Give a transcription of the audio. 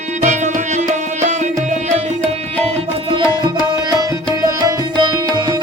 ಬಸವನ ಪಾದ ಹಿಡಕಂಡಿಯೆಂದು, ಬಸವನ ಪಾದ ಹಿಡಕಂಡಿಯೆಂದು.